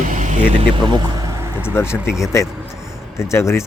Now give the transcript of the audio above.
हे दिंडी प्रमुख त्यांचं दर्शन ते घेत आहेत. त्यांच्या घरीच.